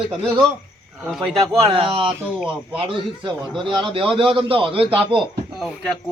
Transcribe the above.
તમે છો? પૈસા કોણ? આ તો પાડોશી જ છે, વાંધો નહીં. આનો બેહો બેહો, તમે તો વાંધો નહીં, તાપો. કે.